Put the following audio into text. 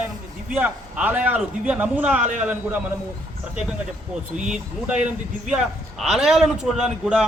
దివ్య ఆలయాలు, దివ్య నమూనా ఆలయాలను కూడా మనము ప్రత్యేకంగా చెప్పుకోవచ్చు. ఈ 108 దివ్య ఆలయాలను చూడడానికి కూడా.